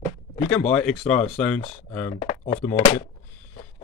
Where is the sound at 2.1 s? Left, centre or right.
Left.